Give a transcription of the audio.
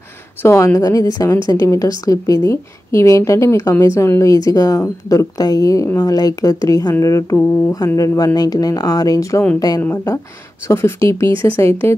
So అందుకని ఇది 7 centimetres clip ఇది. ఇవేంటంటే మీకు అమెజాన్లో ఈజీగా దొరుకుతాయి, లైక్ 300, 200, 199 ఆ రేంజ్లో ఉంటాయి అన్నమాట. సో 50 పీసెస్ అయితే.